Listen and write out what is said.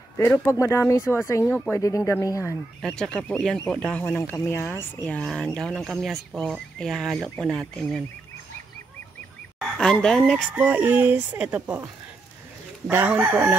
Pero pag madaming suha sa inyo, pwede ding damihan. At saka po yan po, dahon ng kamyas. Yan, dahon ng kamyas po. Ihahalo po natin yun. And then next po is, ito po. Dahon po.